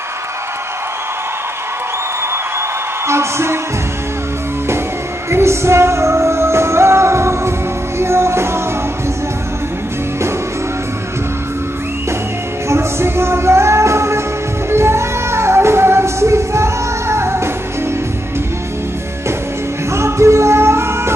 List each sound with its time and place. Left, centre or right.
3.1 s speech: right
5.3 s music: right
12.6 s music: right
19.9 s music: right